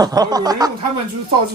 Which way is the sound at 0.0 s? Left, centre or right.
Centre.